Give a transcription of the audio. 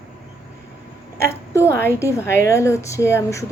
এত ID viral হচ্ছে, আমি শুধু।